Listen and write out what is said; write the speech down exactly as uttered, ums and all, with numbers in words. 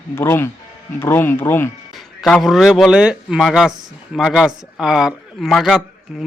Broom broom broom. কাপড়ে বলে মাগাস মাগাস আর মাগাত।